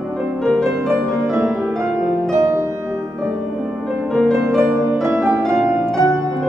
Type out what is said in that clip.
(no speech)